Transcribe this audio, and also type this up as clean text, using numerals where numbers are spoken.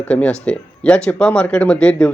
कमी असते. या छिप्पा मार्केटमध्ये.